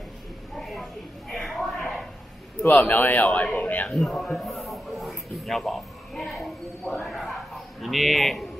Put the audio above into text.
သူကမြောင်းရရောက်သွားပြီပုံနေ မရောက်ပါဘူး။ဒီနေ့။